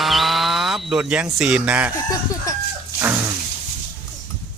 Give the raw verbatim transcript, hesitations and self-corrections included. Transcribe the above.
บโดนแย่งซีนนะ